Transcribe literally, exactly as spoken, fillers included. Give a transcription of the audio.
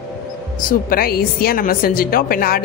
சூப்பராக ஈஸியாக நம்ம செஞ்சிட்டோம். இப்போ நான்.